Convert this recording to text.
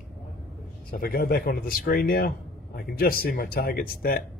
So if I go back onto the screen now, I can just see my targets. That